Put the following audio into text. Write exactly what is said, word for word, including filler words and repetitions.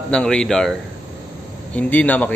Ng radar, hindi na makikita.